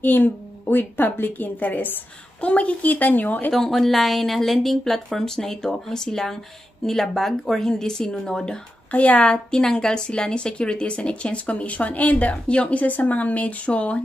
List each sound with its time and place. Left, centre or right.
0.0 s a woman's voice: left
2.4 s a woman's voice: left
3.5 s speech: centre
8.9 s speech: left
9.5 s speech: centre; by 14.0 s left